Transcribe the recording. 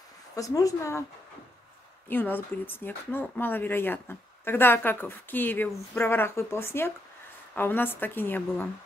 Возможно, и у нас будет снег, но маловероятно. Тогда как в Киеве, в Броварах выпал снег, а у нас так и не было.